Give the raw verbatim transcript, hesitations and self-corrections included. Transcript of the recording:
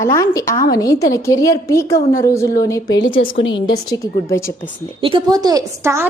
అలాంటి ఆమెని తన కెరియర్ పీక్ గా ఉన్న రోజుల్లోనే పెళ్లి చేసుకుని ఇండస్ట్రీకి గుడ్ బై చెప్పేసింది. ఇకపోతే స్టార్.